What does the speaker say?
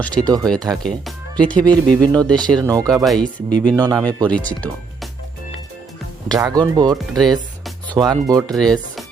অনুষ্ঠিত হয়ে থাকে। পৃথিবীর বিভিন্ন দেশের নৌকা বাইচ বিভিন্ন নামে পরিচিত। Dragon boat race, swan boat race.